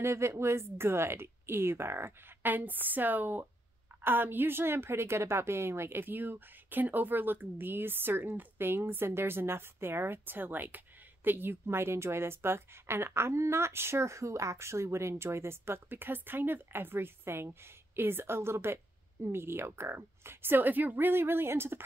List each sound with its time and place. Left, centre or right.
0.0 s a woman's voice: right